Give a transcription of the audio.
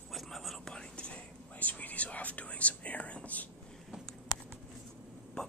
With my little buddy today. My sweetie's off doing some errands. But